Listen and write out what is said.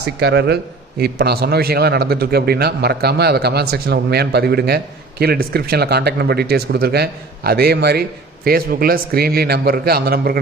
ராசிக்காரர்கள் இப்போ நான் சொன்ன விஷயங்கள்லாம் நடந்துகிட்ருக்கு அப்படின்னா மறக்காமல் அதை கமெண்ட் செக்ஷனில் உண்மையானு பதிவிடுங்க. கீழே டிஸ்கிரிப்ஷனில் contact number details கொடுத்துருக்கேன். அதே மாதிரி ஃபேஸ்புக்கில் ஸ்க்ரீன்லேயும் நம்பர் இருக்குது, அந்த நம்பருக்கு.